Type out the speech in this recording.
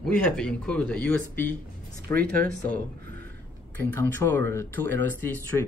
We have included the USB splitter so can control two LCD strip.